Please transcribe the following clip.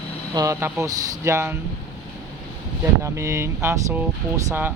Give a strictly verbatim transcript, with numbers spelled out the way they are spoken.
Uh, tapos dyan, dyan daming aso, pusa.